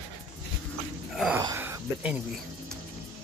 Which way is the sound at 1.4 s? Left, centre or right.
Centre.